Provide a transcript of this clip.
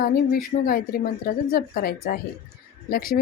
आणि विष्णू गायत्री मंत्राचा जप करायचा आहे. लक्ष्मी.